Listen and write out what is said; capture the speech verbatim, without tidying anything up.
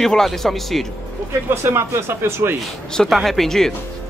Lá desse homicídio. Por que que você matou essa pessoa aí? O senhor tá arrependido?